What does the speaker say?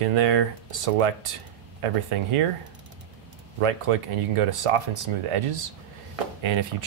In there, select everything here, right click, and you can go to soften smooth edges. And if you